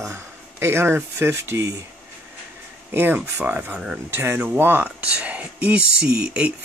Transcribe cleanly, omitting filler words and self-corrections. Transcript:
850 amp, 510 watt EC8.